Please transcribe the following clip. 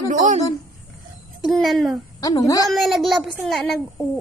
Doon. Tingnan mo. Di Ano nga? ba may naglabas nga nag-u.